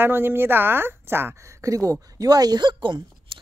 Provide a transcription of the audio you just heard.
원입니다. 자, 그리고 요 아이 흑곰.